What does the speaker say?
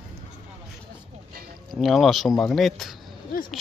Ne-am luat și un magnet.